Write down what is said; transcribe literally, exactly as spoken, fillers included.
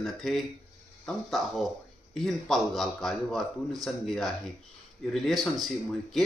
Na the tam ta ho hin pal gal ka wa tu ni chan ge ya hi i relationship mu ke.